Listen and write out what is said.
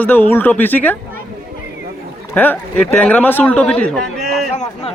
উল্টো পিসি কে? হ্যাঁ, এই ট্যাংরা মাছ উল্টো পিটি সব।